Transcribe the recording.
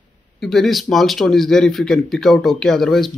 If any small stone is there, if you can pick out, okay, otherwise